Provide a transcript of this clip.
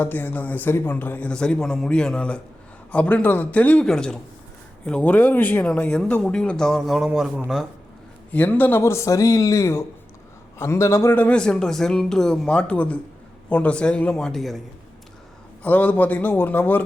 இதை சரி பண்ணுறேன், இதை சரி பண்ண முடியும் என்னால் அப்படின்ற அந்த தெளிவு கிடச்சிரும். இதில் ஒரே ஒரு விஷயம் என்னென்னா, எந்த முடிவில் கவனமாக இருக்கணும்னா, எந்த நபர் சரியில்லையோ அந்த நபரிடமே சென்று மாட்டுவது போன்ற செயல்களை மாட்டிக்காதீங்க. அதாவது பார்த்திங்கன்னா, ஒரு நபர்.